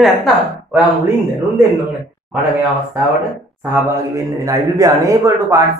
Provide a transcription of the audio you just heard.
නැත්නම් ඔයා මුලින් දැනුම් දෙන්න ඕනේ, මට මේ අවස්ථාවට සහභාගී වෙන්න වෙන. I will be unable to participate.